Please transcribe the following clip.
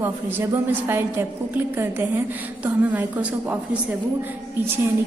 Office. जब हम इस फाइल टैब को क्लिक करते हैं तो हमें माइक्रोसॉफ्ट ऑफिस है वो पीछे यानी।